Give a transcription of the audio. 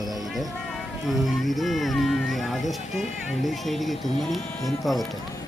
ಇದು ನಿಮಗೆ ಆದಷ್ಟು ಹಳ್ಳಿ ಸೈಡಿಗೆ ತುಂಬಾ ಹೆಲ್ಪ್ ಆಗುತ್ತೆ.